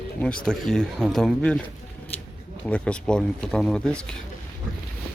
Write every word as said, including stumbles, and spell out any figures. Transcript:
Ось такий автомобіль. Легкосплавні титанові диски.